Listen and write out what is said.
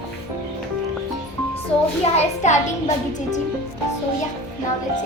So ही आहे starting बगीचेची. So yeah, now let's.